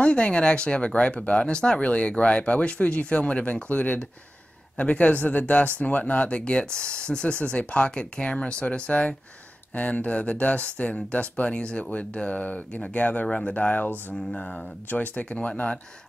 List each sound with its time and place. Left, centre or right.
0.0 s speech: left